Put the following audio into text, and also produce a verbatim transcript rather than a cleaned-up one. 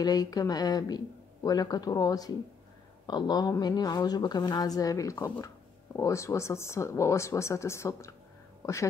إليك مآبي ولك تراثي. اللهم إني أعوذ بك من عذاب القبر ووسوسة ووسوسة الصدر.